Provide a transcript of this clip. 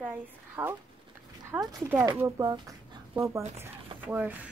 Guys, how to get Robux for.